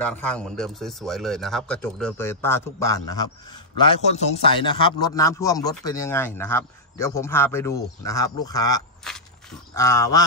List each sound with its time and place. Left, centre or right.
0.0 s a man's voice: centre